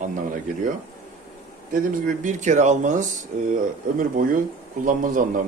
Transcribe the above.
anlamına geliyor. Dediğimiz gibi bir kere almanız ömür boyu kullanmanız anlamına.